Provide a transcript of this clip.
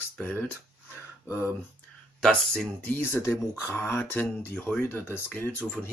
Behält. Das sind diese Demokraten, die heute das Geld so von